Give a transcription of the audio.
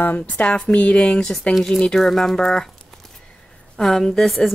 Staff meetings, just things you need to remember. This is